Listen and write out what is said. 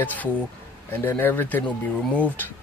Full, and then everything will be removed.